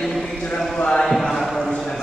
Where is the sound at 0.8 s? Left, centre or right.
Left.